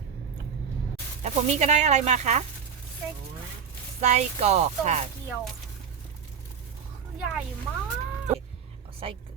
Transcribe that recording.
แล้วผมมี่ก็ได้อะไรมาคะ ไส้กรอกค่ะ โตเกียว คือใหญ่มาก เอาไส้